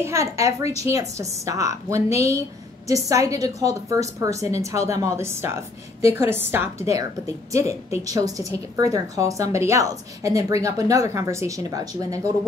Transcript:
They had every chance to stop. When they decided to call the first person and tell them all this stuff, they could have stopped there, but they didn't. They chose to take it further and call somebody else and then bring up another conversation about you and then go to